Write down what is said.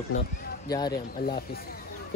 रुकना, जा रहे हैं हम, अल्लाह हाफिज़।